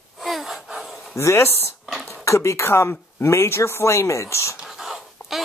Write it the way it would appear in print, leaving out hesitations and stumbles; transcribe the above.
This could become major flamage.